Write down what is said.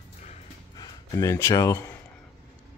And then chill.